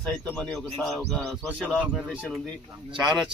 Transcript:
సైతం అని ఒక సోషల్ ఆర్గనైజేషన్ ఉంది. చాలా.